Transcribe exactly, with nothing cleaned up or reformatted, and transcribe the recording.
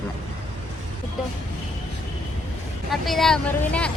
കിട്ടും. അപ്പൊ ഇതാ അമറുവിനെ.